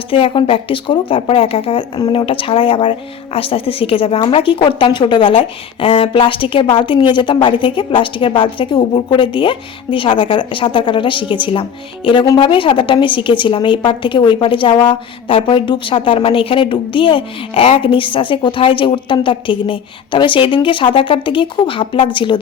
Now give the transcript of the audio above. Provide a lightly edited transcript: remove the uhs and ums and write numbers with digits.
আস্তে এখন প্র্যাকটিস করুক, তারপরে একা একা মানে ওটা ছাড়াই আবার আস্তে আস্তে শিখে যাবে। আমরা কি করতাম ছোটোবেলায়, প্লাস্টিকের বালতি নিয়ে যেতাম বাড়ি থেকে, প্লাস্টিকের বালতিটাকে উবুর করে দিয়ে দিয়ে সাঁতার কাটাটা শিখেছিলাম। এরকমভাবেই সাঁতারটা আমি শিখেছিলাম, এই পার থেকে ওই পারে যাওয়া, তারপরে ডুব সাঁতার, মানে এখানে ডুব দিয়ে এক নিঃশ্বাসে কোথায় যে উঠতাম তার ঠিক নেই। তবে সেই দিনকে সাঁতার কাটতে গিয়ে খুব হাঁপ লাগছিল।